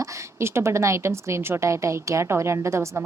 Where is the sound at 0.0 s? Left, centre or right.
Right.